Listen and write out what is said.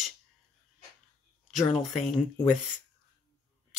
Journal thing with